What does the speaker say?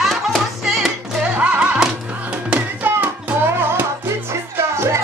미친다.